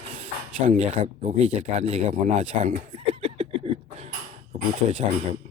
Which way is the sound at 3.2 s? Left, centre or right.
Right.